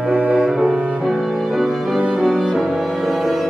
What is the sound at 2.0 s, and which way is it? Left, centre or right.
Music, right.